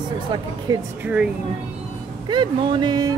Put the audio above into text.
Looks like a kid's dream. Good morning.